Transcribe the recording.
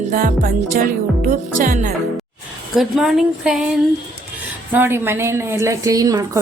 Panchal YouTube channel. Good morning friend. ನೋಡಿ, ಮನೇನ ಎಲ್ಲ ಕ್ಲೀನ್ ಮಾಡ್ಕೊ.